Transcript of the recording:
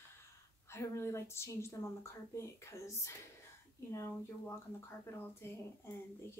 I don't really like to change them on the carpet because, you know, you walk on the carpet all day and they